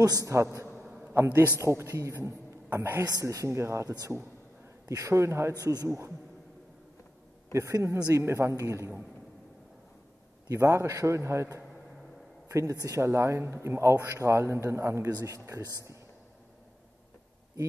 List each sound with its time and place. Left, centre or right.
0.0 s speech: right
0.8 s a sound: centre
1.1 s a man's voice: right
3.0 s a man's voice: right
7.5 s a man's voice: right
10.5 s a man's voice: right
12.4 s a sound: right
12.8 s speech: right
13.9 s a man's voice: right
14.2 s a man's voice: right
15.0 s speech: right